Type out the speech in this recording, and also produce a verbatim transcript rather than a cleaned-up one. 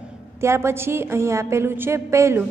ત્યાર પછી અહીં આપેલું છે પહેલું.